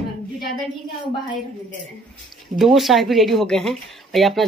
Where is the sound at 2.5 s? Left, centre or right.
Centre.